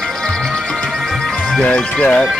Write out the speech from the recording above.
This guy's got